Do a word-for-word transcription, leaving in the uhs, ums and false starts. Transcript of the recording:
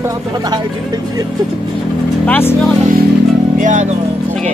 Ako tumatay dito. Taas nyo kami. Kaya ano, Sige.